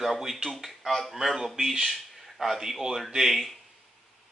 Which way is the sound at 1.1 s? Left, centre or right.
Centre.